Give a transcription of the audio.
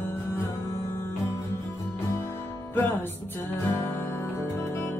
First time.